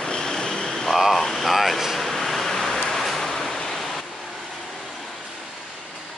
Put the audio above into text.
Wow, nice.